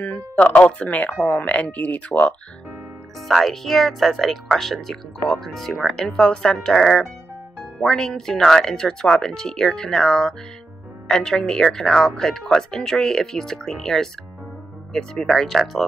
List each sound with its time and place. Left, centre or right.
0.4 s speech: centre
3.2 s speech: centre